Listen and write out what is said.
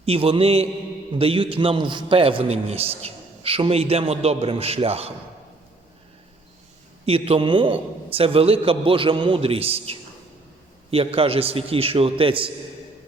І вони дають нам впевненість, що ми йдемо добрим шляхом. І тому це велика Божа мудрість, як каже Святійший Отець.